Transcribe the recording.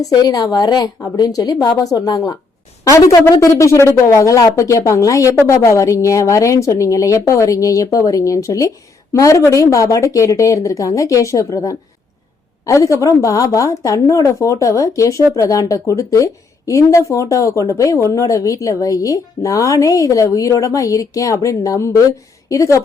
சரி நான் வரேன் அப்படின்னு சொல்லி பாபா சொன்னாங்களாம். அதுக்கப்புறம் திருப்பி ஷிரடி போவாங்கல்ல, அப்ப கேட்பாங்களாம், எப்ப பாபா வரீங்க, வரேன்னு சொன்னீங்கல்ல, எப்ப வரீங்க எப்ப வரீங்கன்னு சொல்லி மறுபடியும் பாபாட்ட கேட்டுட்டே இருந்திருக்காங்க கேசவ பிரதான். அதுக்கப்புறம் பாபா தன்னோட போட்டோவை கேசவ பிரதான்கிட்ட கொடுத்து, இந்த போட்டோவை கொண்டு போய் உன்னோட வீட்டில் வை, நானே இதுல உயிரோடமா இருக்கேன் அப்படின்னு நம்பு, இதுக்கப்புறம்.